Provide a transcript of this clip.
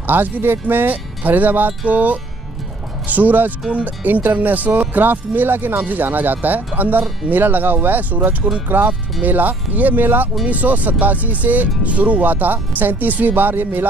आज की डेट में फरीदाबाद को सूरजकुंड इंटरनेशनल क्राफ्ट मेला के नाम से जाना जाता है। अंदर मेला लगा हुआ है, सूरजकुंड क्राफ्ट मेला। ये मेला 1987 से शुरू हुआ था, 37वीं बार ये मेला।